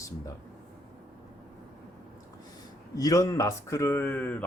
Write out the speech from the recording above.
있습니다. 이런 마스크를